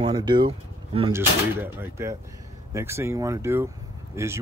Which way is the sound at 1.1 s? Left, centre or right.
Centre.